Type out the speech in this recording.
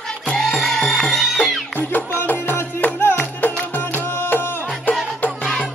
Cucu pamira siula ke dalam mano.